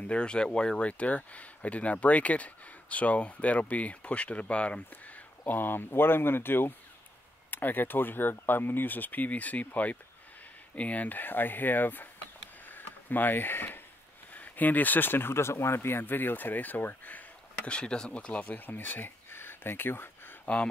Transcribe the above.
And there's that wire right there. I did not break it, so that'll be pushed to the bottom. What I'm going to do, like I told you here, I'm going to use this PVC pipe, and I have my handy assistant who doesn't want to be on video today, so because she doesn't look lovely. Let me see. Thank you.